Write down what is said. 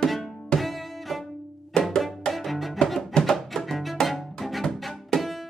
(no speech)